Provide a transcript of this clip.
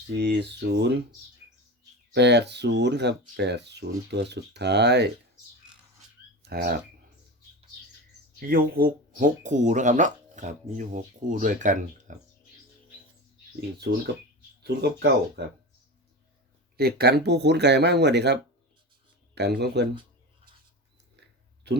40 80ครับ 80ตัวสุดท้าย ครับ มีอยู่หกคู่นะครับเนาะครับมีอยู่หกคู่ด้วยกันครับ วิ่ง0กับ0กับ9ครับ เด็กกันผู้คุ้นไก่มากงวดนี้ครับ กันของเพิ่น 0